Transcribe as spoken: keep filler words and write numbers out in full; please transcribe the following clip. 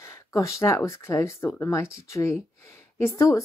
Gosh, that was close, thought the mighty tree. His thoughts